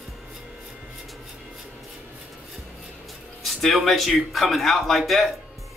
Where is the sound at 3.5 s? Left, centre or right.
Centre.